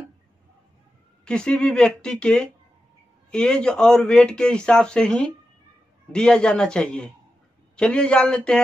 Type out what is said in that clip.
किसी भी व्यक्ति के एज और वेट के हिसाब से ही दिया जाना चाहिए। चलिए जान लेते हैं।